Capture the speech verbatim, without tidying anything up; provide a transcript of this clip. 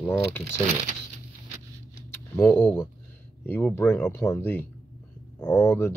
Long continuance. Moreover, he will bring upon thee all the